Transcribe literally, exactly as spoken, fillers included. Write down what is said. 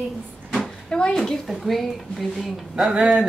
Then why you give the grey bedding? No, then.